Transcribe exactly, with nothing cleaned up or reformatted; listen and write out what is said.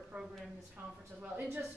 Program, this conference as well, and just.